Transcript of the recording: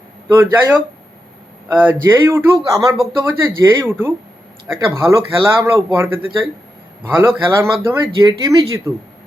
তো যাই হোক, যেই উঠুক, আমার বক্তব্য হচ্ছে যেই উঠুক, একটা ভালো খেলা আমরা উপহার পেতে চাই। ভালো খেলার মাধ্যমে যে টিমই জিতুক।